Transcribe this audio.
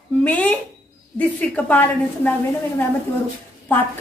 මේ දිස්ත්‍රික්ක පාලනය සඳහා වෙන වෙනම ඇමතිවරු පත්.